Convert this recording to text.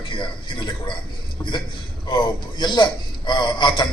ಹಿನ್ನೆಲೆ ಕೂಡ ಇದೆ. ಎಲ್ಲ ಆ ತಂಡ.